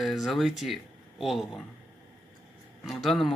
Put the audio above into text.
Залиті оловом. Ну, в даному